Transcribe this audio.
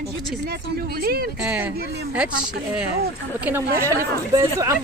نجيب البنات الأولين كندير لهم هادشي. ولكن أمي حلي في الخباز.